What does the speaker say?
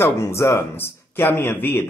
Alguns anos que a minha vida